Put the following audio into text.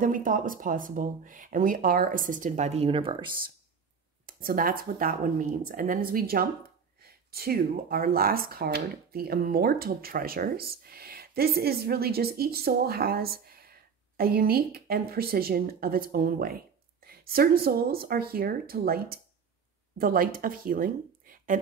Than we thought was possible, and we are assisted by the universe. So that's what that one means. And then as we jump to our last card, the Immortal Treasures, this is really just each soul has a unique and precision of its own way. Certain souls are here to light the light of healing, and